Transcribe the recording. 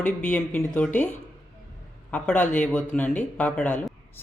బియ్యం పిండితోటి అప్పడాలు చేయబోతున్నాండి, పాపడాలు.